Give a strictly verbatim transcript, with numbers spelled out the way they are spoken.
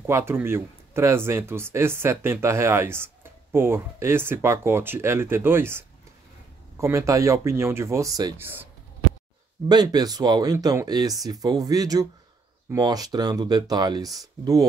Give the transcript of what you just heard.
Quatro mil trezentos e setenta reais por esse pacote L T dois? Comenta aí a opinião de vocês. Bem, pessoal, então esse foi o vídeo mostrando detalhes do